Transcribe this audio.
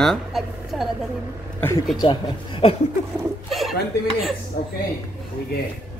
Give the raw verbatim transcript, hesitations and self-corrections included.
Ha? Ay, kutsara na rin. Ay, kutsara. twenty minutes. Okay. Sige.